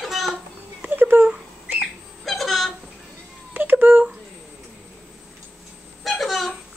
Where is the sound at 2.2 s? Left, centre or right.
Centre.